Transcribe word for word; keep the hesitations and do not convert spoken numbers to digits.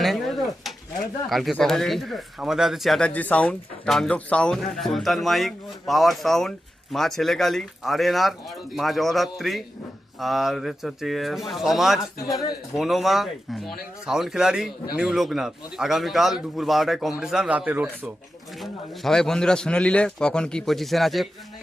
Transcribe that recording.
কালকে কখন কি? আমাদের আছে চ্যাটার্জি সাউন্ড, তাণ্ডব সাউন্ড, সুলতান মাইক, পাওয়ার সাউন্ড, মা ছেলেকালী, আর এন আর, মা জগদ্ধাত্রী, আর হচ্ছে হচ্ছে সমাজ, বনমা, সাউন্ড খিলাড়ি, নিউ লোকনাথ। আগামীকাল দুপুর বারোটায় কম্পিটিশান, রাতে রোড শো। সবাই বন্ধুরা শুনে নিলে কখন কি পজিশন আছে।